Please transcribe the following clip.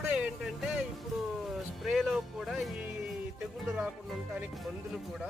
ఏంటంటే ఇప్పుడు స్ప్రేలో కూడా ఈ తెగుళ్ళు రాకుండా ఉండటానికి మందులు కూడా.